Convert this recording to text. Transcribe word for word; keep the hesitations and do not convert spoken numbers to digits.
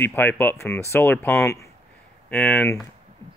Pipe up from the solar pump and